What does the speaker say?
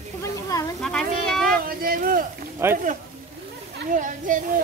Banyak banget. Makasih ya. Ojek, Bu. Ayo. Bu, ojek, Bu.